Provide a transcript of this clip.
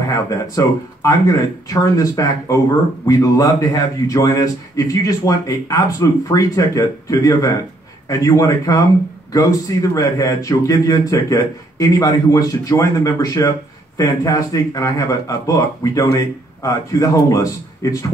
Have that. So I'm going to turn this back over. We'd love to have you join us. If you just want an absolute free ticket to the event and you want to come, go see the Redhead. She'll give you a ticket. Anybody who wants to join the membership, fantastic. And I have a book we donate to the homeless. It's